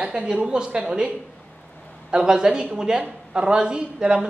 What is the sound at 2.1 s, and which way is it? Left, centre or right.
A woman's voice, centre.